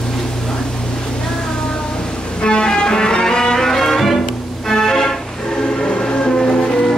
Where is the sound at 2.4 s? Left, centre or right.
Left; by 4.1 s centre.